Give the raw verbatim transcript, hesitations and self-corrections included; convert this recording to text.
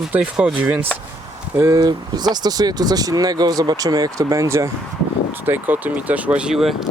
Tutaj wchodzi, więc yy, zastosuję tu coś innego, zobaczymy, jak to będzie. Tutaj koty mi też łaziły.